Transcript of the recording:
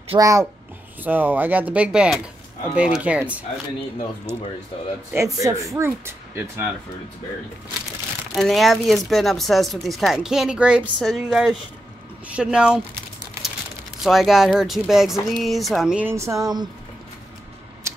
Drought. So I got the big bag of baby carrots. I've been eating those blueberries though. It's a fruit. It's not a fruit, it's a berry. And Abby has been obsessed with these cotton candy grapes, as you guys should know. So I got her 2 bags of these. I'm eating some.